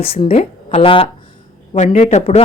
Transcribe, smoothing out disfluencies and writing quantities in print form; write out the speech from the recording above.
అలా వండేటప్పుడు.